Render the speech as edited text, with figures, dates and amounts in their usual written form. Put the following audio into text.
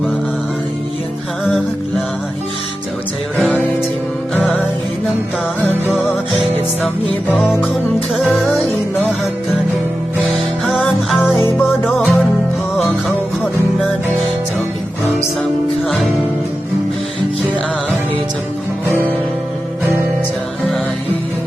ว่าอ้ายยังฮักหลาย เจ้าใจร้ายทิ่มอ้ายน้ำตาคลอเฮ็ดซ้ำนี้บ่คนเคยเนาะฮักกัน ห่างอ้ายบ่โดนพ่อเขาคนนั้น เจ้าเปลี่ยนความสำคัญ แค่อ้ายจนพ้น ใจ